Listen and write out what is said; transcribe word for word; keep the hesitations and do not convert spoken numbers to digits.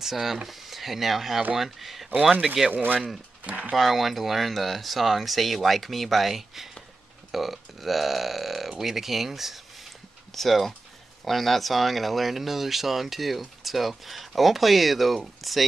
Um, I now have one. I wanted to get one, borrow one to learn the song "Say You Like Me" by the, the We the Kings. So I learned that song, and I learned another song too. So I won't play you the Say.